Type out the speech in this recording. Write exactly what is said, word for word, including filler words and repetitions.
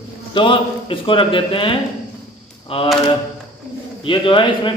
तो इसको रख देते हैं और ये जो है इसमें।